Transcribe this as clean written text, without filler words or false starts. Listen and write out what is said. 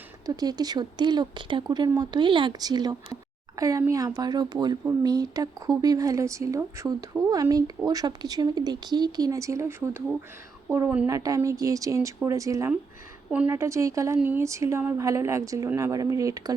তো কেকে সত্যিই লক্ষ্মী ঠাকুরের মতোই লাগছিল। আর আমি আবারও বলবো, মেয়েটা খুবই ভালো ছিল। শুধু আমি ও সব কিছু আমাকে দেখিয়েই কিনেছিল, শুধু ওর ওড়নাটা আমি গিয়ে চেঞ্জ করেছিলাম। ওড়নাটা যেই কালার নিয়েছিল আমার ভালো লাগছিলো না, আবার আমি রেড কালার।